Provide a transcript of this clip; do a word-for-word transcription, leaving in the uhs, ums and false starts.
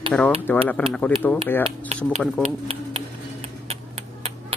Pero tiwala pa rin ako dito, kaya susubukan ko.